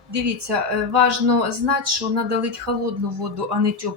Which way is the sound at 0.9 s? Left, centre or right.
Right.